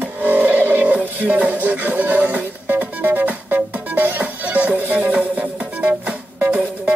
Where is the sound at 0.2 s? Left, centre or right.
Right.